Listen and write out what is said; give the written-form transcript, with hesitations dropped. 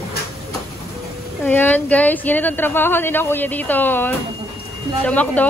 Ayan guys, ganito ang trabaho nila kuya dito. Sa McDo.